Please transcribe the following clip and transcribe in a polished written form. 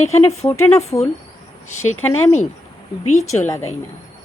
এখানে ফোটে না ফুল, সেখানে আমি বীজও লাগাই না।